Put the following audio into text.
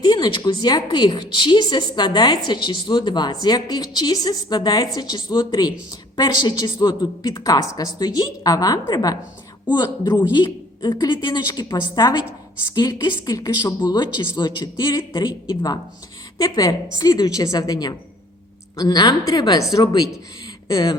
Клітиночку, з яких чисел складається число 2, з яких чисел складається число 3. Перше число тут підказка стоїть, а вам треба у другій клітиночці поставити скільки, щоб було число 4, 3 і 2. Тепер слідуюче завдання. Нам треба зробити.